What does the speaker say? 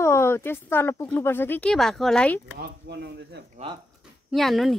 त्यस तल पुग्नुपर्छ कि के भएको होला है? यहाँ हान्नु नि।